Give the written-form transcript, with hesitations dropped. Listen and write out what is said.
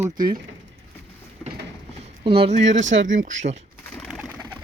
Değil. Bunlar da yere serdiğim kuşlar.